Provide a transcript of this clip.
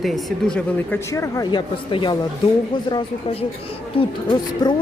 Одесі дуже велика черга, я простояла довго, зразу кажу. Тут розпродаж.